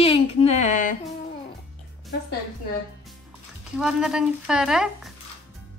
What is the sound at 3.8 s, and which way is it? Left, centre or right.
A woman's voice, centre.